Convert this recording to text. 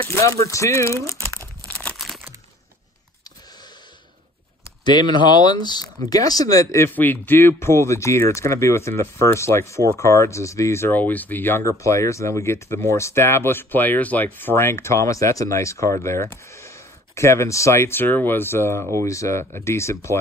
Number 2. Damon Hollins. I'm guessing that if we do pull the Jeter, it's going to be within the first like 4 cards, as these are always the younger players. And then we get to the more established players like Frank Thomas. That's a nice card there. Kevin Seitzer was always a decent player.